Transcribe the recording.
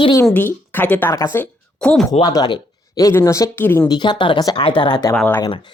Cream দি খাইতে তার কাছে খুব হোয়াদ লাগে, এই জন্য সে ক্রিম দি খা তার কাছে আয়তা আয়তা ভালো লাগে না।